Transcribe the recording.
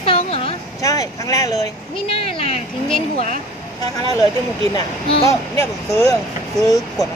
ซองเหรอ ใช่ครั้งแรกเลย ไม่น่าล่ะถึงเวียนหัว ใช่ครั้งแรกเลยที่มึงกินอ่ะ ก็เนี่ยผมซื้อขวด